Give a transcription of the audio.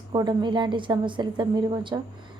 ఇలాంటి సమస్యలతో మీరు కొంచెం.